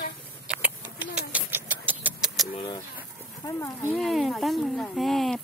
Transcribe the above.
怎么了？哎，帮忙，哎。